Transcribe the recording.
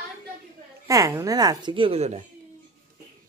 Un elastico, io cosa ho detto?